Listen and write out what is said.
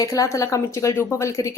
മേഖലാതല കമ്മിറ്റികൾ രൂപവൽക്കരിക്കാൻ.